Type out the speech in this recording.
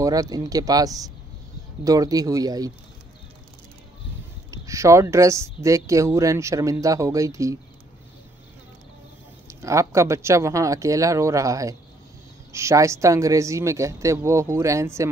औरत इनके पास दौड़ती हुई आई। शॉर्ट ड्रेस देख के हुरैन शर्मिंदा हो गई थी। आपका बच्चा वहाँ अकेला रो रहा है, शाइस्ता अंग्रेज़ी में कहते वो हुरैन से।